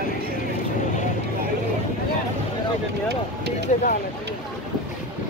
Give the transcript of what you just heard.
पीछे।